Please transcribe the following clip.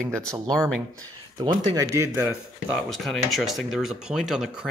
That's alarming. The one thing I did that I thought was kind of interesting, there was a point on the